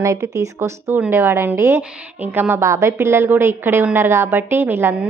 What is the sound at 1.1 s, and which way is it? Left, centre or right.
A woman's voice, right.